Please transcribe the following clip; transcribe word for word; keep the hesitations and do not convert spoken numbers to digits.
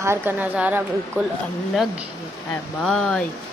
बाहर का नज़ारा बिल्कुल अलग ही है भाई।